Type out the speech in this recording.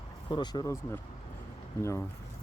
Хороший розмір у нього.